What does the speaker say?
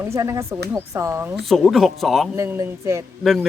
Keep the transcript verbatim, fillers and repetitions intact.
ดิฉันนะคะศูนย์หกสอง ศูนย์หกสอง หนึ่งหนึ่งเจ็ด หนึ่ง